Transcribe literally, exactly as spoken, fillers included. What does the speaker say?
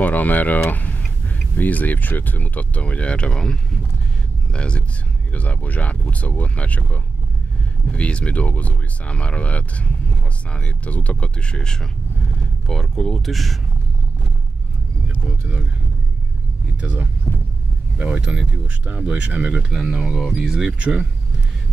Arra, amerre a vízlépcsőt mutatta, hogy erre van, de ez itt igazából zsákutca volt, mert csak a vízmű dolgozói számára lehet használni itt az utakat is, és a parkolót is. Gyakorlatilag itt ez a behajtani tilos tábla, és emögött lenne maga a vízlépcső.